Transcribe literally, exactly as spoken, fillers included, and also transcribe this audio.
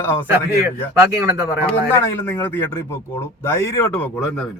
അവസാനം കേൾപ്പിക്കാം. ബാക്കി നിങ്ങൾ എന്താ പറയാ? അപ്പൊ എന്താണെങ്കിലും നിങ്ങൾ തിയേറ്ററിൽ പോയിക്കോളൂ, ധൈര്യമായിട്ട് പോയിക്കോളൂ. എന്താ പിന്നെ.